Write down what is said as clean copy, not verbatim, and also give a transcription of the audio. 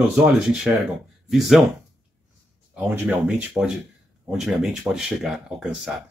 Meus olhos enxergam, visão, aonde minha mente pode chegar, alcançar.